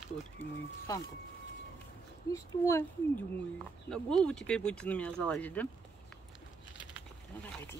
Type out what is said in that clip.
Сладкие мои, Санта. И что? На голову теперь будете на меня залазить, да? Ну, давайте.